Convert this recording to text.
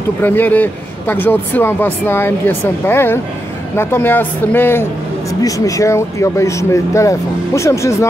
Premiery, także odsyłam Was na mgsm.pl. Natomiast my zbliżmy się i obejrzmy telefon. Muszę przyznać,